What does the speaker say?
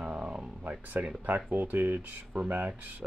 like setting the pack voltage for max.